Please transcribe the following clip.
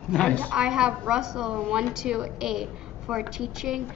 Nice. And I have Russell 128 for teaching.